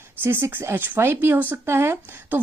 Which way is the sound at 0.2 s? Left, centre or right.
Right.